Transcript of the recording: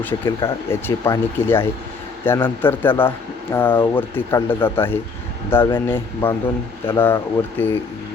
शकेल का याची पाहणी केली आहे. त्यानंतर त्याला वरती काढलं जात आहे. दाव्याने बांधून त्याला वरती.